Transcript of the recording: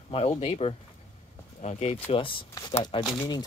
My old neighbor gave to us that I've been meaning.